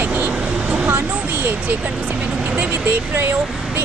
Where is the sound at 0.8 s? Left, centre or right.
Right.